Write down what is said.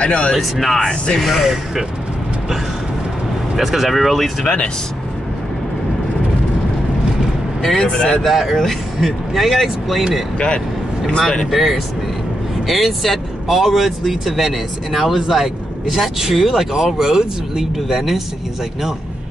I know. It's not. It's the same road. That's because every road leads to Venice. Aaron said that earlier. Now you got to explain it. Go ahead. It might embarrass me. Aaron said all roads lead to Venice, and I was like, is that true? Like all roads lead to Venice? And he's like, no.